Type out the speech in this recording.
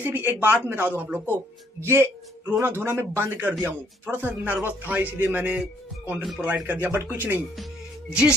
भी एक बात मैं बता दूं आप लोग को, ये रोना धोना मैं बंद कर दिया हूँ। थोड़ा सा नर्वस था इसलिए मैंने कंटेंट प्रोवाइड कर दिया, बट कुछ नहीं। जिस